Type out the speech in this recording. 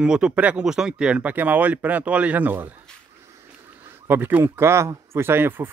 Motor pré-combustão interna, para queimar óleo planta, oleaginosa. Fabriquei um carro, fui saindo,